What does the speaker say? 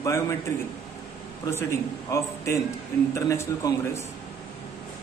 Biometrical Proceeding of 10th International Congress.